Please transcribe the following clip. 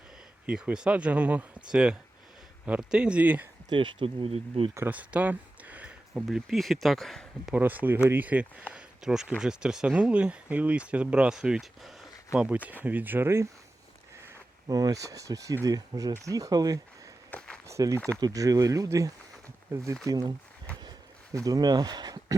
Їх висаджуємо. Це гортензії, теж тут буде красота. Обліпіхи так поросли, горіхи трошки вже стресанули і листя збрасують, мабуть, від жари. Ось сусіди вже з'їхали. Все літо тут жили люди з дитиною, з двома.